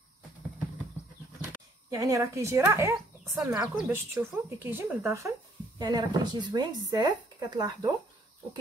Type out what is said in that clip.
يعني راه كيجي رائع. نقسم معكم باش تشوفوا كي كيجي من الداخل، يعني راه كيجي زوين بزاف كي كتلاحظوا.